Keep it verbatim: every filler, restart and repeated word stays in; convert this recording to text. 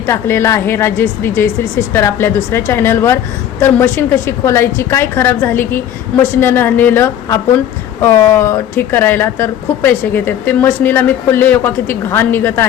टाकलेला आहे राजश्री जयश्री सिस्टर आपल्या दुसऱ्या चॅनलवर. तर मशीन कशी खोलायची, काय खराब झाली की मशीनला नेलं आपण अ, ठीक करायला तर खूप पैसे घेतात. ते मशनीला मी खोलले का किती घाण निघत आहे.